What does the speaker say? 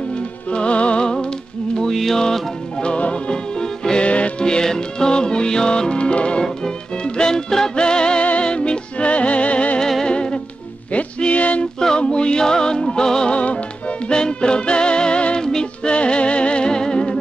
Muy hondo, que siento muy hondo dentro de mi ser, que siento muy hondo dentro de mi ser.